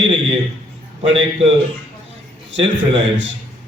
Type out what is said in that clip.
રહીએ, પણ એક સેલ્ફ રિલાયન્સ.